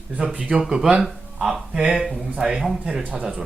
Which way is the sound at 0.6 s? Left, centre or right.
Centre.